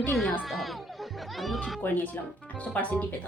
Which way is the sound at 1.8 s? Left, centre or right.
Left.